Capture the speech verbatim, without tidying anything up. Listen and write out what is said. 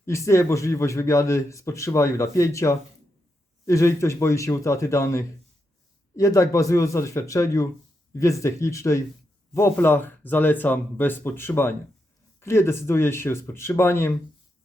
Istnieje możliwość wymiany z podtrzymaniem napięcia, jeżeli ktoś boi się utraty danych. Jednak bazując na doświadczeniu i wiedzy technicznej, w Oplach zalecam bez podtrzymania. Klient decyduje się z podtrzymaniem.